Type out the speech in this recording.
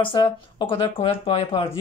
Varsa o kadar kovalent bağ yapar.